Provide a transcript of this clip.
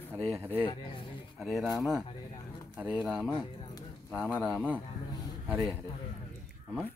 Hare Hare, Hare Rama Hare Rama Rama Rama Hare Hare. అమ్మా.